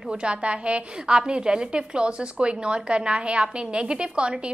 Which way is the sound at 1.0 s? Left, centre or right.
Right.